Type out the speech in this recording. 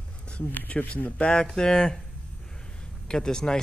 Some chips in the back there. Got this nice